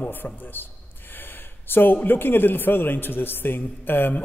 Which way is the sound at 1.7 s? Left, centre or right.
Left.